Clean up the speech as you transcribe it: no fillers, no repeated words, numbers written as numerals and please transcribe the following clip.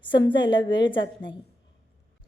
समजायला वेळ जात नाही.